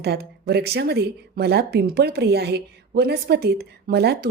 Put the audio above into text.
वृक्षामध्ये मला पिंपळ प्रिय आहे. वनस्पतीत मला.